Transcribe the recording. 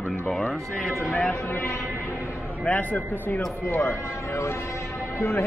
Bar. See, it's a massive, massive casino floor. You know, it's 2.5.